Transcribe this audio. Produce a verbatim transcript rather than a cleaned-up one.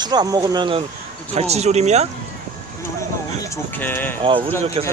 술을 안 먹으면은 갈치조림이야? 그리고 우리는 운이 좋게. 아, 운이 좋게.